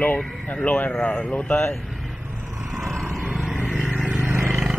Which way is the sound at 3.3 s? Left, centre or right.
Centre.